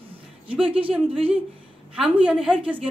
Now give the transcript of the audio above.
Ji bo yekê jî em dibêjin hemû yanî her kes.